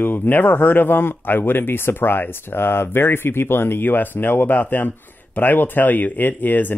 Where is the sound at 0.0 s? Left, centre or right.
Left.